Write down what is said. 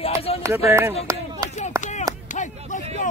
Good, Brandon. Let's go, Sam. Hey, let's go.